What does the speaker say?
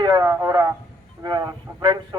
ಅವರ ಫ್ರೆಂಡ್ಸ್.